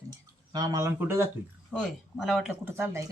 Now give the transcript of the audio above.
कामाला कुठं जातोय? होय, मला वाटलं कुठं चाललाय.